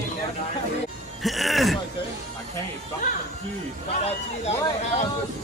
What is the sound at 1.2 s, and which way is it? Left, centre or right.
Speech, centre.